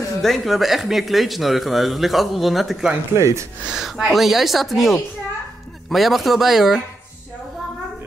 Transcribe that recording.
Te denken, we hebben echt meer kleedjes nodig in huis. We liggen altijd onder net een klein kleed. Alleen jij staat er niet op. Maar jij mag er wel bij hoor. Zo warm.